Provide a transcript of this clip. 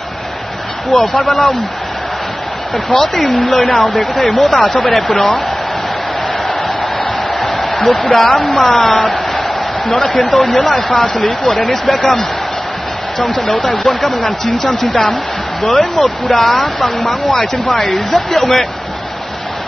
Của Phan Văn Long. Thật khó tìm lời nào để có thể mô tả cho vẻ đẹp của nó. Một cú đá mà nó đã khiến tôi nhớ lại pha xử lý của Dennis Bergkamp trong trận đấu tại World Cup 1998 với một cú đá bằng má ngoài chân phải rất điệu nghệ.